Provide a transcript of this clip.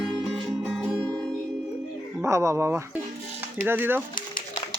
বাবা বাবা, দিদাও দিদাও।